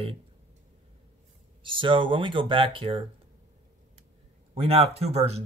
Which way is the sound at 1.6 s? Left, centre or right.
Right.